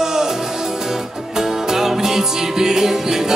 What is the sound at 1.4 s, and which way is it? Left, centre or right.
Music, centre.